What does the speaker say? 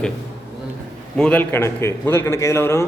முதல் கணக்கு. முதல் கணக்கு எதில் வரும்?